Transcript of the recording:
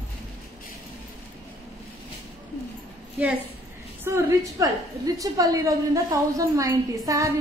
Yes, so rich pal ಇರೋದ್ರಿಂದ 1090 ಸ್ಯಾರಿ.